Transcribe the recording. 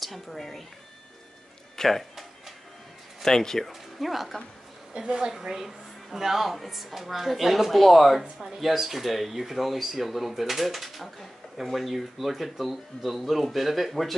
Temporary. Okay. Thank you. You're welcome. Is it like race? No, it's ironic. In the blog yesterday, you could only see a little bit of it. Okay. And when you look at the little bit of it, which